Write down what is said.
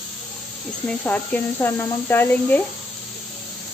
इसमें स्वाद के अनुसार नमक डालेंगे।